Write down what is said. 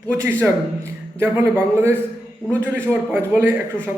25 run, যার ফলে Bangladesh 39 over 5 বলে 100।